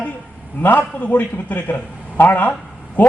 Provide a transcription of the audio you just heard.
40 கோடிக்கு வித்திருக்கிறது. ஆனால்